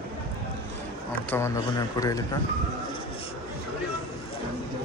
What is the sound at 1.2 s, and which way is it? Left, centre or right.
A man's voice, centre.